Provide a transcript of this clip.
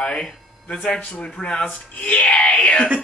That's actually pronounced yeah.